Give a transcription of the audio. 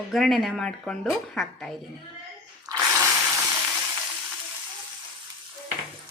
ಒಗ್ಗರಣೆನ ಮಾಡಿಕೊಂಡು ಹಾಕ್ತಾಯಿದ್ದೀನಿ.